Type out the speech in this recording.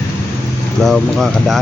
Wala akong makakadaan.